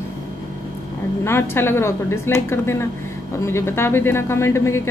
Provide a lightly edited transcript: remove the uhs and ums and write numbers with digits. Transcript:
और ना अच्छा लग रहा हो तो डिसलाइक कर देना और मुझे बता भी देना कमेंट में कि।